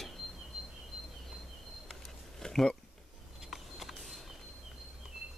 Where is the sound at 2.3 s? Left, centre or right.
Centre.